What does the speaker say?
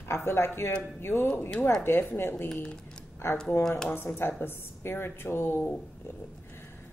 I feel like you are definitely are going on some type of spiritual.